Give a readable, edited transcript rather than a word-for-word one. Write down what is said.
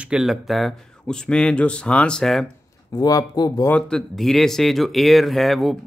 मुश्किल लगता है। उसमें जो सांस है वो आपको बहुत धीरे से, जो एयर है वो।